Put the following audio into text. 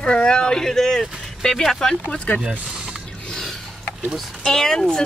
For real, you did. Baby, have fun. What's good? Yes. It was. And since